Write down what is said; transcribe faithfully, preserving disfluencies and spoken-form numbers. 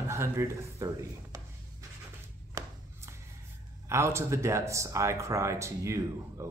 hundred thirty. Out of the depths I cry to you, O